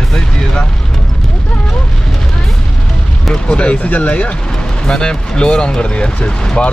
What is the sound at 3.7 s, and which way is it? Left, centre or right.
Speech, left.